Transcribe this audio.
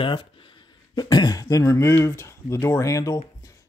Then removed the door handle.